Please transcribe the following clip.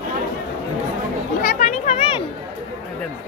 ভাই পানি খাবেন?